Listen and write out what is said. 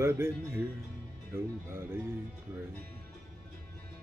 I didn't hear nobody pray.